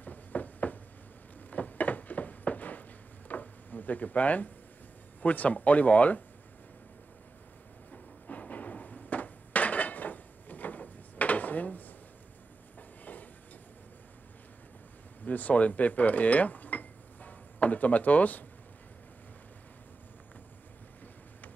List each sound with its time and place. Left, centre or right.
0.0 s a sound: left
5.2 s speech: left
7.9 s hammer: left
13.0 s train: left
15.2 s speech: left